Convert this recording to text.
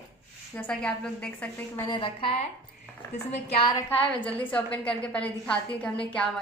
जैसा कि आप लोग देख सकते हैं कि मैंने रखा है, तो इसमें क्या रखा है मैं जल्दी से ओपन करके पहले दिखाती हूँ कि हमने क्या।